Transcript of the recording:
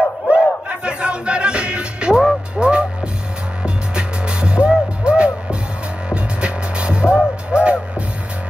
That's the sound of the beast.